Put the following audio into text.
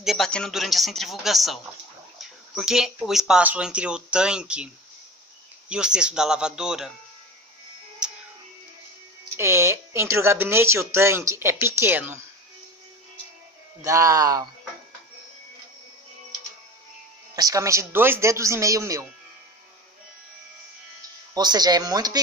Debatendo durante a centrifugação. Porque o espaço entre o tanque e o cesto da lavadora, entre o gabinete e o tanque, é pequeno. Dá praticamente 2 dedos e meio meu. Ou seja, é muito pequeno.